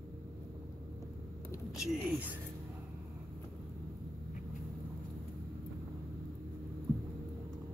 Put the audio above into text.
Jeez.